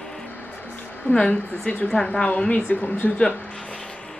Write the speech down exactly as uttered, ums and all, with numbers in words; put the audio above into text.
不能仔细去看它，我密集恐惧症。